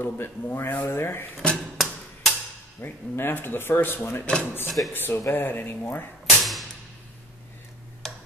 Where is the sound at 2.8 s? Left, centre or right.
Left.